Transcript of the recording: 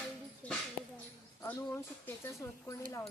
अनुवांशिकतेचा शोध कोणी लावला?